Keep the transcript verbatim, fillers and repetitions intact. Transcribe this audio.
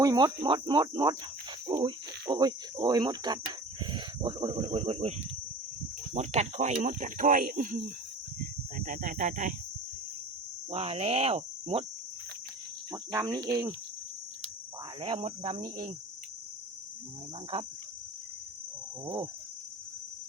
อุ้ยมดมดมดมดโอ้ยโอ้ยโอ้ยมดกัด โอ้ยโอ้ยโอ้ยโอ้ยโอ้ยโอ้ย มดกัดค่อยมดกัดค่อยอื้อหือ ตายตายตายตายตาย ว่าแล้วมด มดดำนี่เอง ว่าแล้วมดดำนี่เอง ยังไงบ้างครับ โอ้โห